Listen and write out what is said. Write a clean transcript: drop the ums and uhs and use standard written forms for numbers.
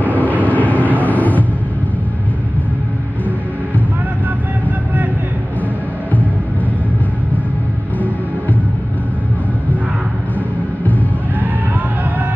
(no speech)